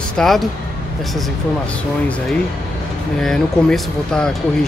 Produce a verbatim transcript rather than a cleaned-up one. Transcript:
Gostado dessas informações aí. É, no começo eu vou estar corrigindo.